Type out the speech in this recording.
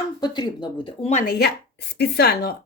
Нам потрібно буде. У мене я спеціально.